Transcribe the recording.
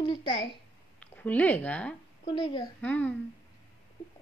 खुलता है। खुलेगा। खुलेगा। हाँ।